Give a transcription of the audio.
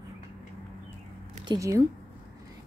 Did you?